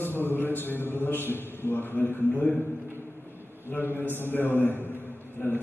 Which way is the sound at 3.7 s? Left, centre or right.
Left.